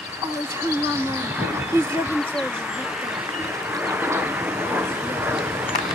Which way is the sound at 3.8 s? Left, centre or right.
Right.